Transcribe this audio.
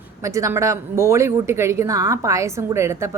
മറ്റേ നമ്മുടെ ബോളി കൂട്ടി കഴിക്കുന്ന ആ പായസം കൂടെ എടുത്തപ്പോൾ.